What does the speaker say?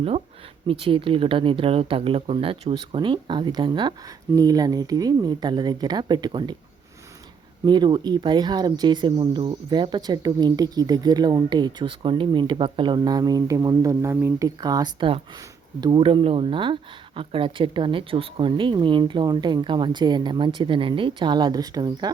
మీ చేతులు కూడా నిద్రలో తగలకుండా చూసుకొని ఆ విధంగా నీళ్ళు అనేటివి మీ తల దగ్గర పెట్టుకోండి. మీరు ఈ పరిహారం చేసే ముందు వేప చెట్టు మీ ఇంటికి దగ్గరలో ఉంటే చూసుకోండి. మీ ఇంటి పక్కన ఉన్న, మీ ఇంటి ముందున్న, మీ ఇంటికి కాస్త దూరంలో ఉన్న అక్కడ చెట్టు అనేది చూసుకోండి. మీ ఇంట్లో ఉంటే ఇంకా మంచిదేనండి, చాలా అదృష్టం ఇంకా.